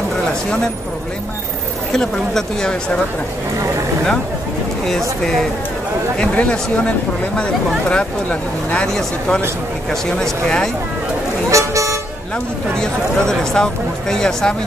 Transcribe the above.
En relación al problema, que la pregunta tuya debe ser otra, ¿no? En relación al problema del contrato de las luminarias y todas las implicaciones que hay, la Auditoría Superior del Estado, como ustedes ya saben,